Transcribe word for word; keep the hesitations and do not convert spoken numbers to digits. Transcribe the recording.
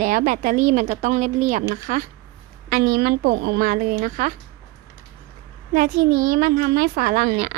แล้วแบตเตอรี่มันจะต้องเรียบๆนะคะ อันนี้มันโป่งออกมาเลยนะคะ และทีนี้มันทำให้ฝาหลังเนี่ย